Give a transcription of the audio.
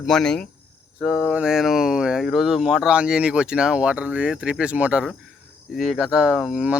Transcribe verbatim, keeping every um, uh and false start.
Good morning. So నేను ఈరోజు motor on చేయనీకి వచ్చిన water three phase motor. ఇది గత.